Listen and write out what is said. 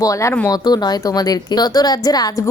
বলার মতো নয় তোমাদেরকে। যত রাজ্যের।